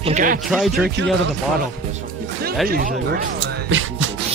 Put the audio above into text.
Okay. Try drinking out of the bottle. That usually works.